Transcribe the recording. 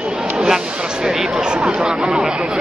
L'hanno trasferito, subito l'hanno mandato.